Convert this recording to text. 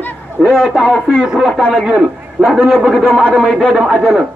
Ñoo taxaw fii pour waxtaan ak yéen, ndax dañoo bëgg doomu adama yi dee dem àjjana.